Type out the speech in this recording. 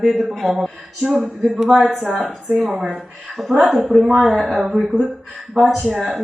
Допомогу. Що відбувається в цей момент? Оператор приймає виклик, бачить.